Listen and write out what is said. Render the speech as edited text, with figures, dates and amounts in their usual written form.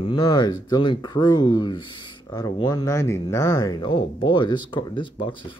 Nice. Dylan Crews out of 199. Oh boy, this box is